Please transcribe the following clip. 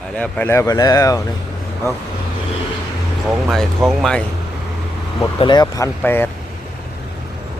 ไปแล้ว ไปแล้ว ไปแล้ว นี่ เอา ของใหม่ ของใหม่ หมดไปแล้ว 1,800